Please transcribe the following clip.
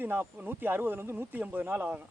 160லேருந்து 180 நாள் ஆகும்.